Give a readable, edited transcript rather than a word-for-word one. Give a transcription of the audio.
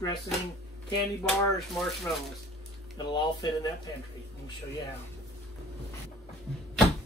Dressing, candy bars, marshmallows. It'll all fit in that pantry. I'll show you how.